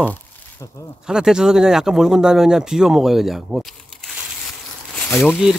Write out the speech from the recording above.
살짝 데쳐서 그냥 약간 몰군 다음에 그냥 비벼 먹어요, 그냥. 뭐. 아, 여기.